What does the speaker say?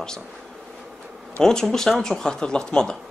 Onun üçün bu sənin üçün xatırlatmadır.